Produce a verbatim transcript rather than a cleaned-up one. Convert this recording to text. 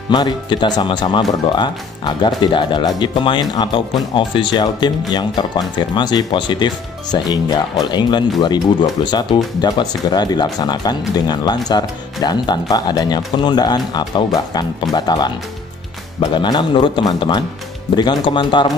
Mari kita sama-sama berdoa agar tidak ada lagi pemain ataupun official team yang terkonfirmasi positif sehingga All England dua ribu dua puluh satu dapat segera dilaksanakan dengan lancar dan tanpa adanya penundaan atau bahkan pembatalan. Bagaimana menurut teman-teman? Berikan komentarmu.